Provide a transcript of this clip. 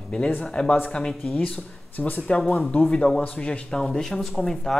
Beleza? É basicamente isso. Se você tem alguma dúvida, alguma sugestão, deixa nos comentários.